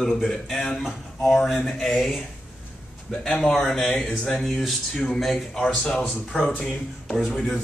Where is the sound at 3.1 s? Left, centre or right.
Centre.